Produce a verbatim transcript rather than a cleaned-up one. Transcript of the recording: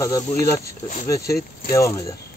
Kadar bu ilaç ve şey devam eder.